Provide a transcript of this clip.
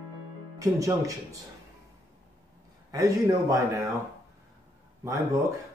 Conjunctions. As you know by now, my book,